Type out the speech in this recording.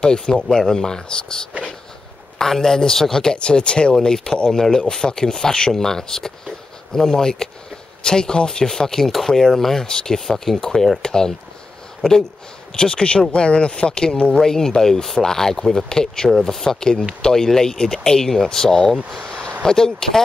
Both not wearing masks. And then it's like I get to the till and they've put on their little fucking fashion mask. And I'm like, take off your fucking queer mask, you fucking queer cunt. I don't, just because you're wearing a fucking rainbow flag with a picture of a fucking dilated anus on, I don't care.